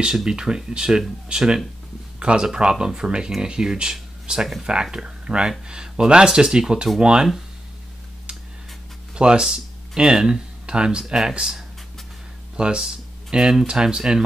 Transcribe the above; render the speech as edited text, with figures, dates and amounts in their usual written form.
Shouldn't cause a problem for making a huge second factor, right? Well, that's just equal to 1 plus n times x plus n times n.